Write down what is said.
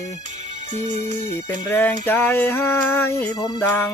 ที่เป็นแรงใจให้ผมดัง